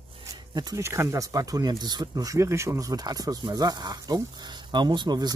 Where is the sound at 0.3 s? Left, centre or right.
Centre.